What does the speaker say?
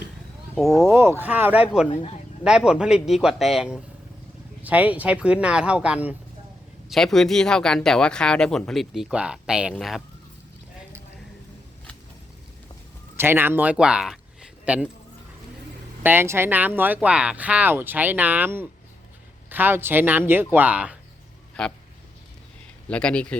โอ้ข้าวได้ผลผลิตดีกว่าแตง ใช้พื้นนาเท่ากัน ใช้พื้นที่เท่ากัน แต่ว่าข้าวได้ผลผลิตดีกว่าแตงนะครับ ใช้น้ำน้อยกว่า แต่แตงใช้น้ำน้อยกว่า ข้าวใช้น้ำเยอะกว่าครับ แล้วก็นี่คือ